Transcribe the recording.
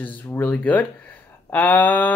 Is really good.